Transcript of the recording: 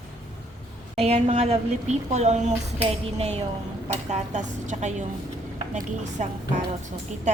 Ayan mga lovely people, almost ready na yung patatas at saka yung nag-iisang carrot. So, kita